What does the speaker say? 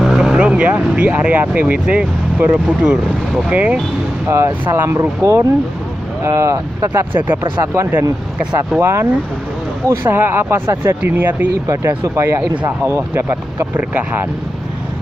Gemblong ya, di area TWC Borobudur. Oke, salam rukun, tetap jaga persatuan dan kesatuan. Usaha apa saja diniati ibadah supaya insya Allah dapat keberkahan.